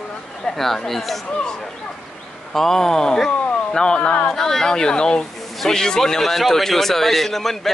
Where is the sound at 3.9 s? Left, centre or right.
Left.